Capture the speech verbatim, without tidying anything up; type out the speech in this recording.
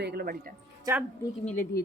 হয়ে গেল বাড়িটা, চারদিক মিলে দিয়ে।